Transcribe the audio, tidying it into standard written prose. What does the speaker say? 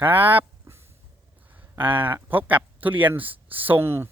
ครับ พบกับทุเรียนทรง